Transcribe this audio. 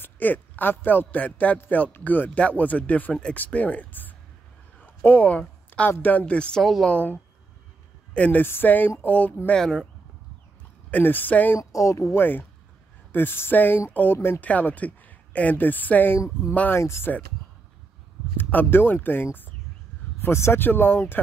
It. I felt that. That felt good. That was a different experience. Or I've done this so long in the same old manner, in the same old way, the same old mentality, and the same mindset of doing things for such a long time.